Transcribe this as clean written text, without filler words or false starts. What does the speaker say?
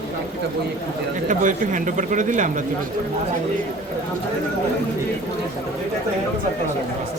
একটা বই একটু হ্যান্ড ওভার করে দিলে আমরা চলে যাব।